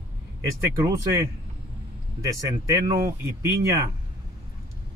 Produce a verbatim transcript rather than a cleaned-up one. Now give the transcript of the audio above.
Este cruce de Centeno y Piña.